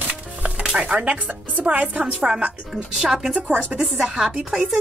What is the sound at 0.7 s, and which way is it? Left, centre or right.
Speech, right.